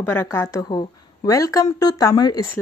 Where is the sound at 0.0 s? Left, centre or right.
Centre.